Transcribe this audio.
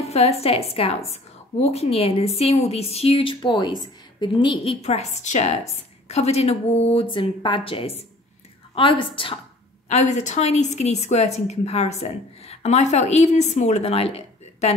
First day at Scouts, walking in and seeing all these huge boys with neatly pressed shirts, covered in awards and badges. I was a tiny skinny squirt in comparison, and I felt even smaller than